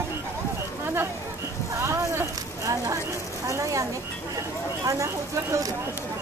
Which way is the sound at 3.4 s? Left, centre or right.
Right.